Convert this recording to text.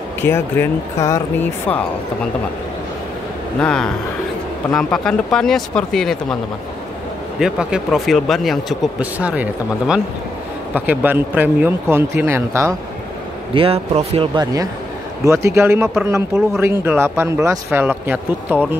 Kia Grand Carnival, teman-teman. Nah, penampakan depannya seperti ini, teman-teman. Dia pakai profil ban yang cukup besar ini, teman-teman. Pakai ban premium Continental. Dia profil bannya 235/60 ring 18, velgnya two tone.